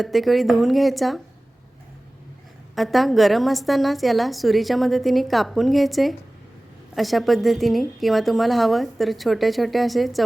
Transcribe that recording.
प्रत्येक वेळी धुवून घ्यायचा. आता गरम असतानाच याला सुरीच्या मदतीने कापून घ्यायचे अशा पद्धतीने, किंवा तुम्हाला हवं तर छोटे छोटे असे.